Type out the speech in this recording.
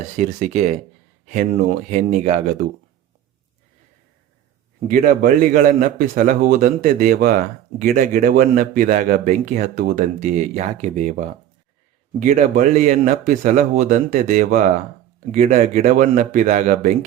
ಶೀರ್ಷಿಕೆ ಹೆಣ್ಣು ಹೆಣ್ಣಿಗಾಗದು. ಗಿಡ ಬಳ್ಳಿಗಳನ್ನಪ್ಪಿ ಸಲಹುವುದಂತೆ ದೇವ, ಗಿಡ ಗಿಡವನ್ನಪ್ಪಿದಾಗ ಬೆಂಕಿ ಹತ್ತುವುದಂತೆ ಯಾಕೆ ದೇವ? ಗಿಡ ಬಳ್ಳಿಯನ್ನಪ್ಪಿ ಸಲಹುವುದಂತೆ ದೇವ, ಗಿಡ ಗಿಡವನ್ನಪ್ಪಿದಾಗ ಬೆಂಕಿ.